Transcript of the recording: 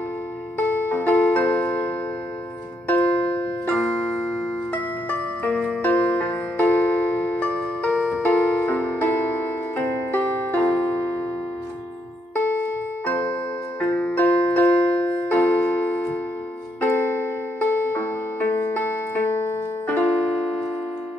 (no speech)